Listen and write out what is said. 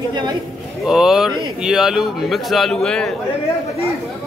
और ये आलू मिक्स आलू है।